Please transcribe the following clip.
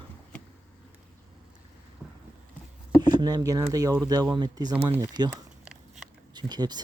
Şu nem genelde yavru devam ettiği zaman yapıyor. Çünkü hepsi.